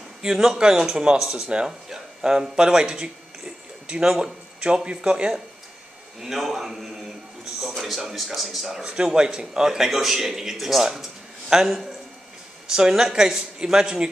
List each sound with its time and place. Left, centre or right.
0.2 s speech: centre
1.2 s speech: centre
1.5 s speech: right
1.9 s a sound: centre
4.2 s speech: right
6.2 s speech: centre
8.8 s speech: right; by 10.9 s centre
11.0 s a sound: centre
12.6 s speech: centre